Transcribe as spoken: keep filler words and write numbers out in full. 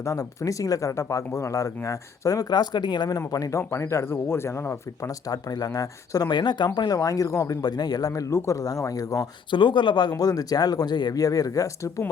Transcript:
தான் அந்த ஃபினிஷிங்கில் கரெக்டாக பார்க்கும்போது நல்லா இருக்குங்க. ஸோ அதே மாதிரி கிராஸ் கட்டிங் எல்லாமே நம்ம பண்ணிட்டோம். பண்ணிட்டு அடுத்து ஒவ்வொரு சேனலும் நம்ம ஃபிட் பண்ண ஸ்டார்ட் பண்ணிடலாங்க. ஸோ நம்ம என்ன கம்பெனியில் வாங்கியிருக்கோம் அப்படின்னு பார்த்தீங்கன்னா எல்லாமே லூக்கரில் தாங்க வாங்கியிருக்கோம். ஸோ லூக்கரில் பார்க்கும்போது இந்த சேனல் கொஞ்சம் ஹெவியாகவே இருக்குது. ஸ்ட்ரிப்பும்.